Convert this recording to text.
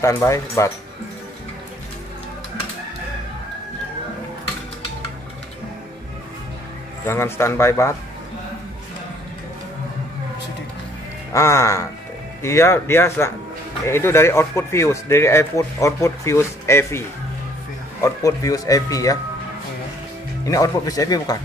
Standby bat. Jangan standby bat. Ah, dia itu dari output fuse, dari output fuse AV. Output fuse AV ya. Ini output fuse AV bukan?